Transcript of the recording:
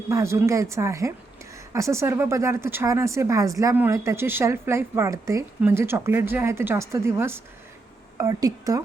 भाजून घ्यायचं आहे. असं सर्व पदार्थ छान असे भाजल्यामुळे त्याची शेल्फ लाईफ वाढते, म्हणजे चॉकलेट जे आहे ते जास्त दिवस टिकतं.